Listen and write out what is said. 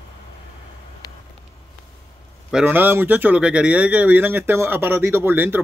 Pero nada, muchachos, lo que quería es que vieran este aparatito por dentro.